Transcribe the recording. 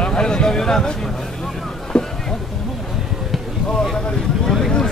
Algo está vibrando.